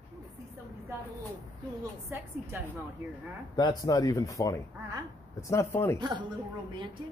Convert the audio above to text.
I see somebody's got doing a little sexy time out here, huh? That's not even funny. Huh? It's not funny. A little romantic.